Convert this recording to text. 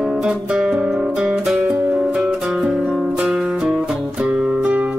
(no speech)